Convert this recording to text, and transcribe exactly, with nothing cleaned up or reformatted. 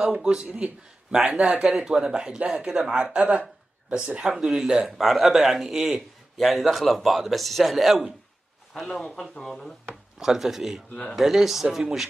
قوي الجزء دي، مع انها كانت وأنا بحلها كده معرقبه، بس الحمد لله معرقبه يعني إيه؟ يعني داخله في بعض، بس سهل قوي. هل له مخالفة مولانا؟ مخالفة في إيه؟ لا. ده لسه في مشكلة.